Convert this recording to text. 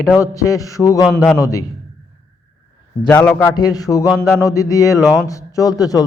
এটা হচ্ছে সুগন্ধা নদী। ঝালকাঠির সুগন্ধা নদী দিয়ে লঞ্চ চলতে চলতে।